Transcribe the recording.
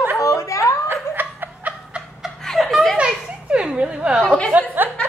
Hoedown? I was like, she's doing really well.